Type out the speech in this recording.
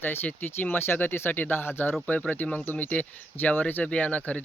शेतीची मशागतीसाठी 10,000 रुपये प्रति मग तुम्ही ते ज्वारीचं बियाणं खरेदी.